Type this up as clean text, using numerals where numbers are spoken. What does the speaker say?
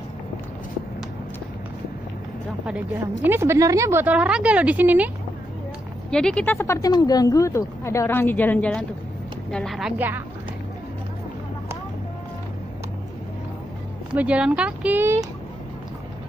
Orang pada jalan. Ini sebenarnya buat olahraga loh di sini nih. Jadi kita seperti mengganggu tuh. Ada orang di jalan-jalan tuh. Ada olahraga. Berjalan kaki.